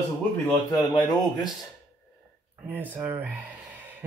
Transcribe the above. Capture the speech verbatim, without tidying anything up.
It would be like that in late August. Yeah, so.